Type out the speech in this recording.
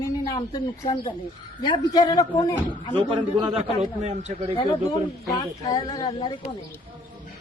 ना आमचं नुकसान झालंय. या बिचाऱ्याला कोण आहे? आम्ही जोपर्यंत गुन्हा दाखल होत नाही आमच्याकडे किंवा याला दोन जोपर्यंत घास खायला घालणारे कोण आहे?